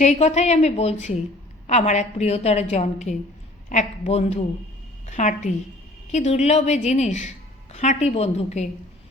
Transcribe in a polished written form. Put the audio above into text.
সেই কথাই আমি বলছি আমার এক প্রিয়তর জনকে, এক বন্ধু, খাঁটি, কি দুর্লভ এ জিনিস, খাঁটি বন্ধুকে।